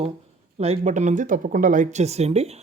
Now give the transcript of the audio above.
Like button ఉంది, తప్పకుండా like చేసేయండి.